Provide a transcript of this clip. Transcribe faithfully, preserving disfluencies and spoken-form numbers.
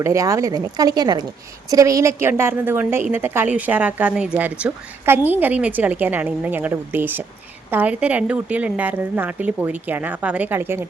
രാവിലെ തന്നെ കളിക്കാനിറങ്ങി. ഇച്ചിരി വെയിലൊക്കെ ഉണ്ടായിരുന്നത് കൊണ്ട് ഇന്നത്തെ കളി ഉഷാറാക്കാമെന്ന് വിചാരിച്ചു. കഞ്ഞിയും കറിയും വെച്ച് കളിക്കാനാണ് ഇന്ന് ഞങ്ങളുടെ ഉദ്ദേശം. താഴത്തെ രണ്ട് കുട്ടികളുണ്ടായിരുന്നത് നാട്ടിൽ പോയിരിക്കുകയാണ്. അപ്പോൾ അവരെ കളിക്കാൻ.